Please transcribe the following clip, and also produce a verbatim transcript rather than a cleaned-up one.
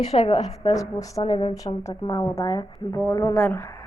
Mniejszego F P S boosta, nie wiem, czemu tak mało daje, bo Lunar.